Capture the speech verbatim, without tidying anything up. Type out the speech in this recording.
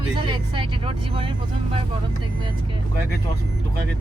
বিশাল excited, ওর জীবনের প্রথমবার বরফ দেখবে আজকে। টুকাইকে চশ টুকাইকে।